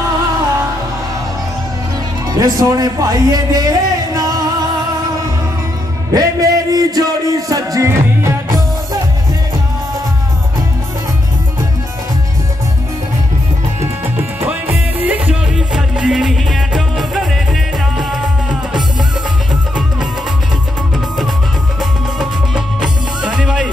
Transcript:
ए सोने भाइये दे नाल, ए मेरी जोड़ी सजनी।